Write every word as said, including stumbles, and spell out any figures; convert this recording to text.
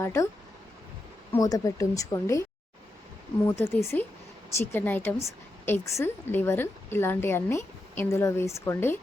పాటు మూత పెట్టి ఉంచుకోండి. మూత తీసి chicken items, eggs, liver ఇలాంటివన్నీ ఇందులో వేసుకోండి.